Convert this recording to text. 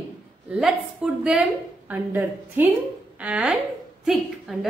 Let's put them under thin and thick. Under.